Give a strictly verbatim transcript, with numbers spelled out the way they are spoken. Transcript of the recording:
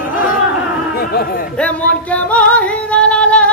ଏ ମନକେ ମୋହି।